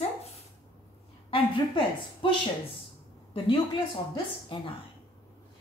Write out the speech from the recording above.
And repels, pushes the nucleus of this anion.